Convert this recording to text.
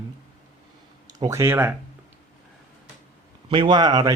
โอเคแหละ ไม่ว่าอะไร